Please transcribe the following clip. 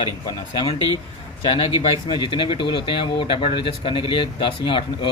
Ring पन्ना 70। China की bikes में जितने भी टूल होते हैं वो टेपर एडजस्ट करने के लिए 10 या 8।